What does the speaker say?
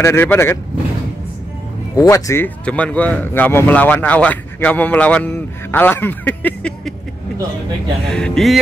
Daripada kan? Kuat sih, cuman gua nggak mau melawan awan, nggak mau melawan alam. Betul, lebih baik jangan. Iya.